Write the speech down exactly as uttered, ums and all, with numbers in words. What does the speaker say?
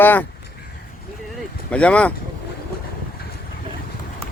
મજામાં?